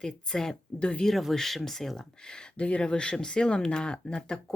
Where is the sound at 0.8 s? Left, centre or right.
Left.